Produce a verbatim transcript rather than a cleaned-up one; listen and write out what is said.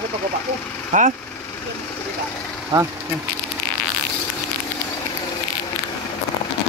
Ha? Ha?